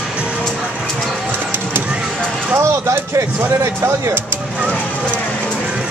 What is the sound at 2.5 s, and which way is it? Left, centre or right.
Speech, right.